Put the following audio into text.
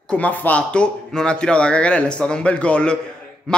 Come ha fatto, non ha tirato da Cacarella, è stato un bel gol, ma